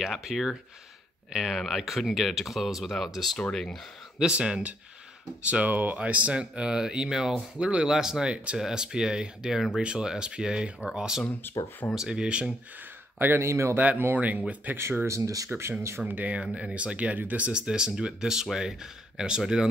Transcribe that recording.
Gap here, and I couldn't get it to close without distorting this end. So I sent an email literally last night to SPA. Dan and Rachel at SPA are awesome, Sport Performance Aviation. I got an email that morning with pictures and descriptions from Dan, and he's like, yeah, do this, this, this, and do it this way. And so I did it on